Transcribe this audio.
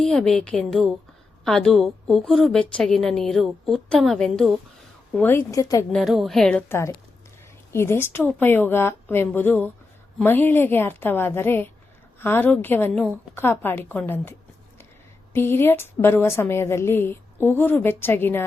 ಕುಡಿಯಬೇಕೆಂದು, ಅದು ಉಗುರು ಬೆಚ್ಚಗಿನ ನೀರು ಉತ್ತಮವೆಂದು ವೈದ್ಯ ತಜ್ಞರು ಹೇಳುತ್ತಾರೆ. ಇದೆಷ್ಟು ಉಪಯೋಗವೆಂಬುದು ಮಹಿಳೆಗೆ ಅರ್ಥವಾದರೆ ಆರೋಗ್ಯವನ್ನು ಕಾಪಾಡಿಕೊಂಡಂತೆ. ಪೀರಿಯಡ್ಸ್ ಬರುವ ಸಮಯದಲ್ಲಿ ಉಗುರು ಬೆಚ್ಚಗಿನ.